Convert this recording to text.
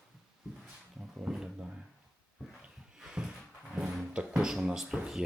Так виглядає. Також у нас тут є.